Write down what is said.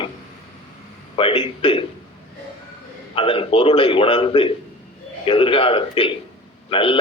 படித்து அதன் பொருளை உணர்ந்து எதிர்காலத்தில் நல்ல.